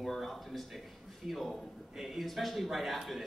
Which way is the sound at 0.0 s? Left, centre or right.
Centre.